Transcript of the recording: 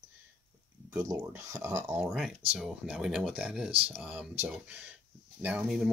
Good Lord. All right, so now we know what that is. So now I'm even